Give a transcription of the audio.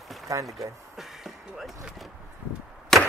Kind of good.